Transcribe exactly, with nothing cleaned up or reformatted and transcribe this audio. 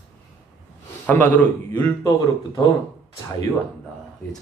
한마디로 율법으로부터 자유한다.